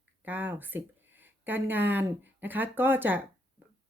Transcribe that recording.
9 10 การงานนะคะก็จะ